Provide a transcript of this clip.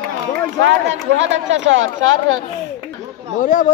4 run, बहुत अच्छा shot, 4 run.